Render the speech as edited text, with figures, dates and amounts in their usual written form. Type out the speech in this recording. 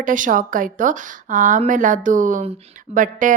Shock ಆಯಿತು. ಆಮೇಲೆ ಅದು ಬಟ್ಟೆ.